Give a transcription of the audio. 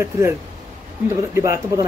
Tiraahdo inta badan dhibaato badan.